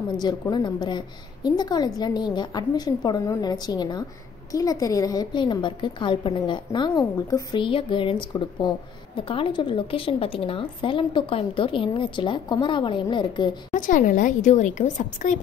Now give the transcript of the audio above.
அமைஞ்சிருக்கும்னு நம்புகிறேன். இந்த காலேஜில் நீங்கள் அட்மிஷன் போடணும்னு நினச்சிங்கன்னா கீழே தெரிகிற ஹெல்ப்லைன் நம்பருக்கு கால் பண்ணுங்கள். நாங்கள் உங்களுக்கு ஃப்ரீயாக கைடன்ஸ் கொடுப்போம். இந்த காலேஜோட லொக்கேஷன் பார்த்தீங்கன்னா சேலம் டு கோயம்புத்தூர் NHல குமராபாளையம்ல இருக்குது. நம்ம சேனலை இது வரைக்கும் சப்ஸ்கிரைப்